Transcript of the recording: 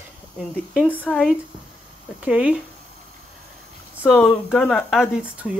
In the inside. Okay, so gonna add it to